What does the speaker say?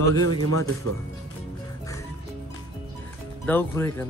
هګۍ پکې ماته شوه، دا وخورئ که نه.